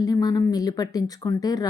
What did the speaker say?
మనం మిల్లు పట్టించుకుంటే.